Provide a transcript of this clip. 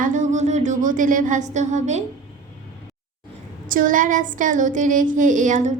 আলুগুলো ডুবো তেলে ভাজতে হবে। চুলার আঁচটা লোতে রেখে এই আলু।